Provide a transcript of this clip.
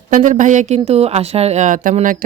আপনাদের ভাইয়া কিন্তু আসার তেমন একটা।